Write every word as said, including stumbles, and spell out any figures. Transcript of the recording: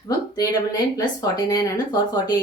അപ്പം three double nine plus forty nine ആണ്, four forty.